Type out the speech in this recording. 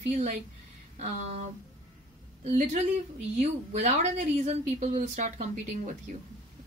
Feel like literally you, without any reason, people will start competing with you.